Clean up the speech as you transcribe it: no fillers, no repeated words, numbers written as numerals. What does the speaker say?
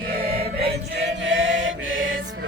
Nie będzie Niemiec.